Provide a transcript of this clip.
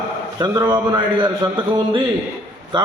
చంద్రబాబు నాయుడు గారి సంతకం ఉంది.